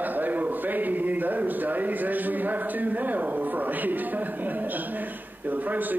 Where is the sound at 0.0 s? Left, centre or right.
Right.